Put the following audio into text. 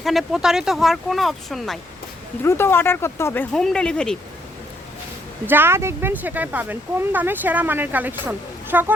এখানে প্রতারিত হওয়ার কোনো অপশন নাই। দ্রুত অর্ডার করতে হবে, হোম ডেলিভারি। যা দেখবেন সেটাই পাবেন, কম দামে সেরা মানের কালেকশন। সকল।